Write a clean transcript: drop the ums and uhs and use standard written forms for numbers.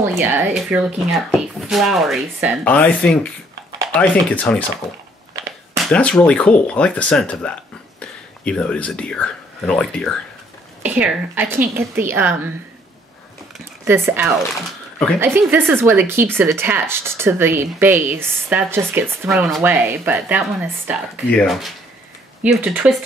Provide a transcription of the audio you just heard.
If you're looking at the flowery scent. I think it's honeysuckle. That's really cool. I like the scent of that. Even though it is a deer. I don't like deer. Here, I can't get the this out. Okay. I think this is what it keeps it attached to the base. That just gets thrown away, but that one is stuck. Yeah. You have to twist